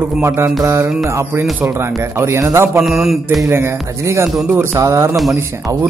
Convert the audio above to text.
கொடுக்க மாட்டான்றாருன்னு அப்படின்னு சொல்றாங்க. அவர் என்னதான் பண்ணணும்னு தெரியலங்க. ரஜினிகாந்த் வந்து ஒரு சாதாரண மனுஷன். அவர்